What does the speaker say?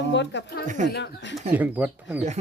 บดกับพังแล้วเนาะ เสียงบดพัง